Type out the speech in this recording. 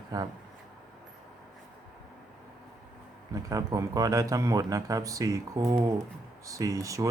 ครับ นะครับผมก็ได้ทั้งหมดนะครับ4คู่4ชุด